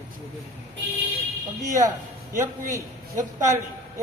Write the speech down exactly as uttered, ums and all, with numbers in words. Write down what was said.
અગિયાર, એકવીસ, એકતાલીસ.